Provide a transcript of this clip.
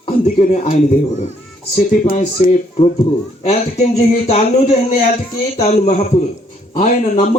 అందుకనే ఆయన దేవుడు. ସେଥିପାଇଁ ସେ ପ୍ରଭୁ। Eltikin jihi tanu de hene eltiki tanu mahapuru. ఆయన నమ్మ.